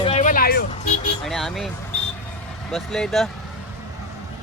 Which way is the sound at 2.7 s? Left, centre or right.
Centre.